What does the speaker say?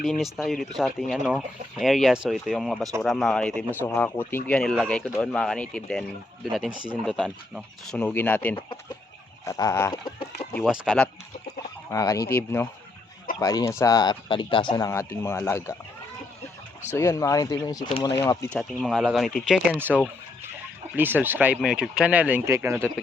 Linis tayo dito sa ating area. So ito yung mga basura, mga kanitive, no? So hakutin ko yan, ilalagay ko doon, mga kanitive, then doon natin sisindutan, no? Susunugin natin para iwas kalat, mga kanitive, no? Para din sa kaligtasan ng ating mga alaga. So yun, mga kanitive, ito muna yung update sa ating mga alaga native chicken. So please subscribe my YouTube channel and click the notification.